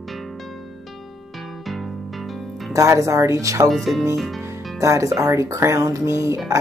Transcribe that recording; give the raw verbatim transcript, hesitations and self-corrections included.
God has already chosen me. God has already crowned me.